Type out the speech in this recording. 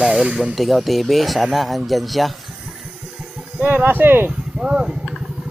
El Bontigao TV, sana andyan siya. Sir, ase.